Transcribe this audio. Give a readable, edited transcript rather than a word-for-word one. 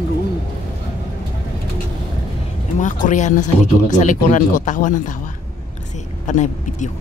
Doon. Yung mga Koreana sa likuran ko, tawa ng tawa. Kasi panay video ko.